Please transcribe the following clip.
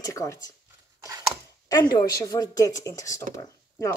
Te kort. Een doosje voor dit in te stoppen. Nou,